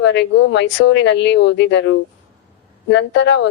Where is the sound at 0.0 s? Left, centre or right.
Left.